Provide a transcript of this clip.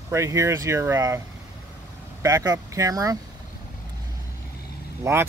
Right here is your backup camera. Lots